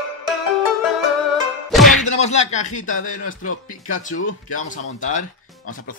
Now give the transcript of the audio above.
Aquí tenemos la cajita de nuestro Pikachu que vamos a montar. Vamos a proceder.